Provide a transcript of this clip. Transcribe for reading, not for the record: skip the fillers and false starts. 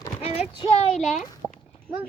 Evet, şöyle. Bunu